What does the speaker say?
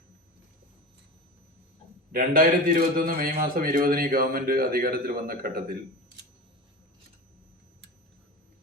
2021 May മാസം 20-ന് ഈ government അധികാരത്തിൽ വന്ന ഘട്ടത്തിൽ.